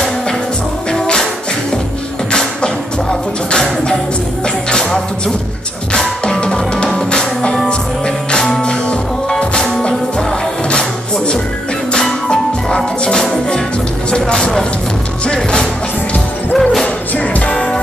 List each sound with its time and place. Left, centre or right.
0.9 s music: centre
2.3 s music: centre
5.9 s drum: centre
7.1 s music: centre
17.2 s music: left